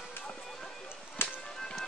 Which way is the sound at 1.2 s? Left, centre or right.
Left.